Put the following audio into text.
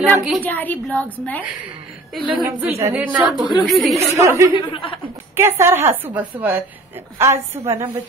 पुजारी ब्लॉग्स में। कैसा रहा सुबह सुबह? आज सुबह ना।